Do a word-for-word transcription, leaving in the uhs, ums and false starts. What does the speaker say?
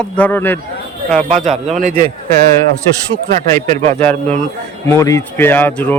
ধরনের আহ, বাজার, যেমন এই যে আহ, হচ্ছে শুকনা টাইপের বাজার, যেমন মরিচ, পেঁয়াজ, রসুন।